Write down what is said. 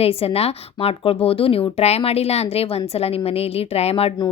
ರೈಸನ್ನು ಮಾಡ್ಕೊಳ್ಬಹುದು. ನೀವು ಟ್ರೈ ಮಾಡಿಲ್ಲ ಅಂದರೆ ಒಂದ್ಸಲ ನಿಮ್ಮ ಮನೆಯಲ್ಲಿ ಟ್ರೈ ಮಾಡಿ.